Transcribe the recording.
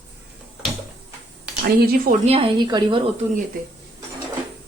आणि ही जी फोडणी आहे ही कढीवर ओतून घेते.